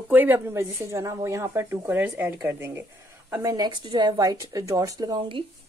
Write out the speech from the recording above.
कोई भी अपनी मर्जी से जो है ना वो यहाँ पर 2 कलर्स ऐड कर देंगे। अब मैं नेक्स्ट जो है व्हाइट डॉट्स लगाऊंगी।